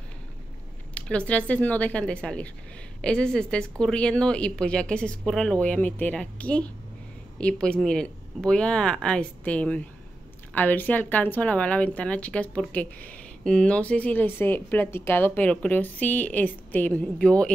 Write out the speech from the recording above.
Los trastes no dejan de salir. Ese se está escurriendo y pues ya que se escurra lo voy a meter aquí. Y pues miren, voy a ver si alcanzo a lavar la ventana, chicas, porque no sé si les he platicado, pero creo sí, yo.